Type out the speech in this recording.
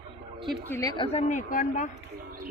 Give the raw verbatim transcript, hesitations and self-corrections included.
คลิปขี้เหล็กเอาซ้ำนี่ก่อนบ่